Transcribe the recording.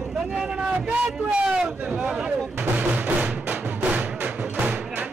నాయకత్వం.